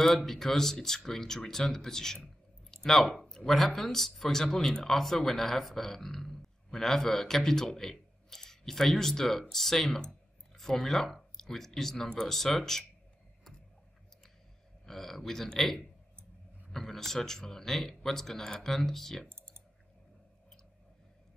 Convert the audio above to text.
Because it's going to return the position. Now, what happens, for example, in Arthur when I have a capital A? If I use the same formula with isNumber search with an A, I'm going to search for an A. What's going to happen here?